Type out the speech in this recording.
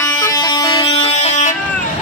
(no speech)